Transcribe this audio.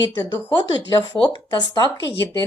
Ліміти доходу для ФОП та ставки єдиного.